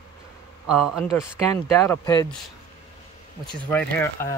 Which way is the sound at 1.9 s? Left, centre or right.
Centre.